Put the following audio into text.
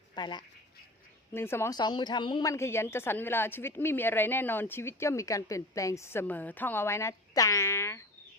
ไปละ หนึ่งสมองสองมือทำมุ่งมั่นขยันจะสรรเวลาชีวิตไม่มีอะไรแน่นอนชีวิตย่อมมีการเปลี่ยนแปลงเสมอท่องเอาไว้นะจ๊ะ